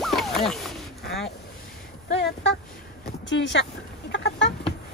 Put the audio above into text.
はい。どうやった？注射。痛かった？